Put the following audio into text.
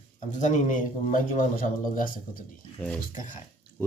আমি তো জানি না এরকম মাইকি মানুষ আমার লগে আছে কতটি ফুচকা খায়।